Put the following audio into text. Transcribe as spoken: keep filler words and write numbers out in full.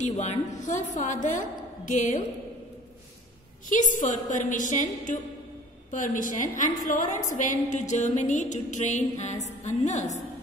One, her father gave his for permission to permission and Florence went to Germany to train as a nurse.